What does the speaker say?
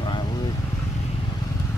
I would.